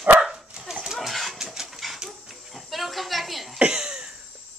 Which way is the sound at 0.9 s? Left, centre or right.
Centre.